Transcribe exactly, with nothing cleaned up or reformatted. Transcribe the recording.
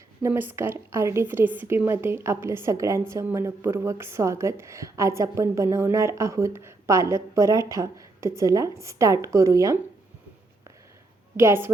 नमस्कार, आरडीज रेसिपीमध्ये आपलं सगळ्यांचं मनपूर्वक स्वागत. आज आपण बनवणार आहोत पालक पराठा. तर चला स्टार्ट करूया. गॅसवर.